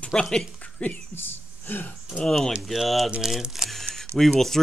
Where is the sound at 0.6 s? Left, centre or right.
Left.